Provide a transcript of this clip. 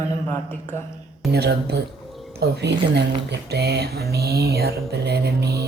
പ്രാർത്ഥിക്കാം. ഇനി റബ്ബ് തൗഫീഖ് നൽകട്ടെ. ആമീൻ യാ റബ്ബൽ ആലമീൻ.